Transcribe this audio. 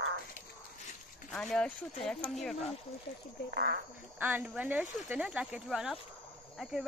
And they were shooting it from the river. And when they were shooting it, like it run up, like it.